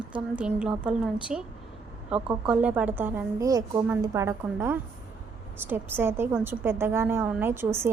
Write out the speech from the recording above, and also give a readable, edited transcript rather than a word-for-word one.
మొత్తం దీని లోపల నుంచి ఒక్కొక్కళ్ళే పడతారండి, ఎక్కువ మంది పడకుండా. స్టెప్స్ అయితే కొంచెం పెద్దగానే ఉన్నాయి, చూసి.